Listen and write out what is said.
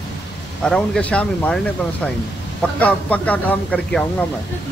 अरे उनके शाम ही मारने तो साइन, पक्का पक्का काम करके आऊंगा मैं।